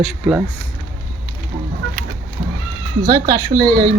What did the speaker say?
Plus. যাক, আসলে এই।